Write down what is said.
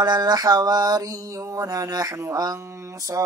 الحواريون نحن أنصار.